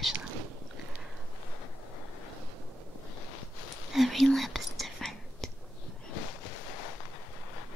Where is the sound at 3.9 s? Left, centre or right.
Centre.